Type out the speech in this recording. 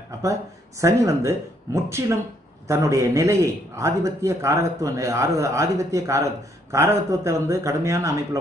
அப்ப சனி வந்து முற்றிலும் தன்னுடைய நிலையை ஆதிபத்திய காரகத்துவத்தை வந்து கடுமையான அமைப்புல.